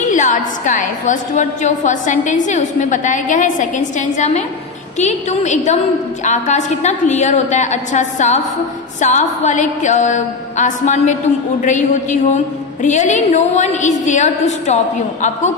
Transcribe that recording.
Large sky. First word जो first sentence है उसमें बताया गया है सेकेंड स्टेंजा में कि तुम एकदम आकाश कितना क्लियर होता है, अच्छा साफ साफ वाले आसमान में तुम उड़ रही होती हो। Really no one is there to stop you. आपको।